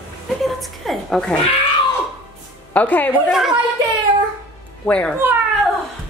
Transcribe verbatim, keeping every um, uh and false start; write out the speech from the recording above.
Maybe that's good. Okay. Okay, we're gonna right there. Where? Wow.